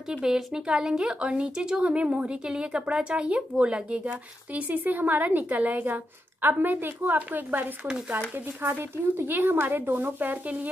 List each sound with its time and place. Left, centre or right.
0.1 s speech: centre
6.4 s a woman's voice: right